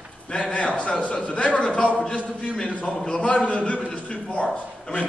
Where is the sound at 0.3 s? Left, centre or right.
Left.